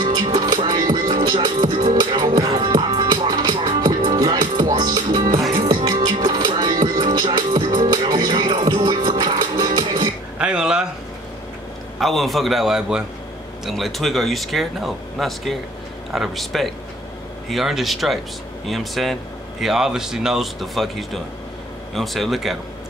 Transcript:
Keep the frame in the chain. I ain't gonna lie, I wouldn't fuck with that white boy. I'm like, Twig, are you scared? No, I'm not scared. Out of respect. He earned his stripes. You know what I'm saying? He obviously knows what the fuck he's doing. You know what I'm saying? Look at him.